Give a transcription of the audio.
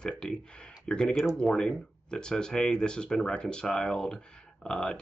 50. You're going to get a warning that says, hey, this has been reconciled.